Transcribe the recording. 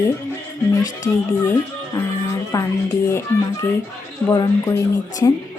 মিষ্টি দিয়ে আর পান দিয়ে মাকে বরণ করে নিচ্ছেন।